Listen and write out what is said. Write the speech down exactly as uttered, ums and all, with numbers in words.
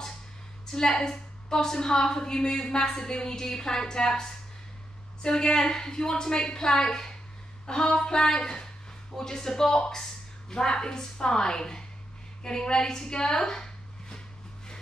To let this bottom half of you move massively when you do your plank taps. So again, if you want to make the plank a half plank or just a box, that is fine. Getting ready to go.